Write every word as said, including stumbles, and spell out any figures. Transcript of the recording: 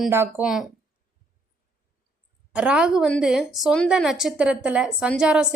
உண்டாக்கும். ராகு வந்து சொந்த நட்சத்திரத்தில் சஞ்சாரம்.